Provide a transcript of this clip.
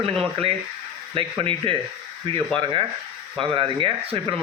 பண்ணுங்க மக்களே. லைக் பண்ணிவிட்டு வீடியோ பாருங்கள், மறந்துடாதீங்க. ஸோ இப்போ நம்ம